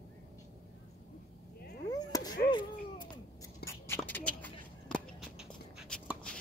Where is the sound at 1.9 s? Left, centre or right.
Centre.